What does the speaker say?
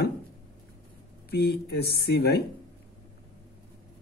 PSC by.